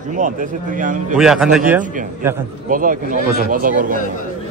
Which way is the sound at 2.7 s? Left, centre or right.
Right.